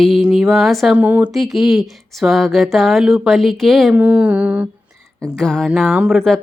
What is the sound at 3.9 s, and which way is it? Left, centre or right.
Mantra, centre.